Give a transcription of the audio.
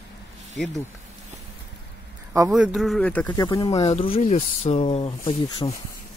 Идут. А вы, это, как я понимаю, дружили с погибшим?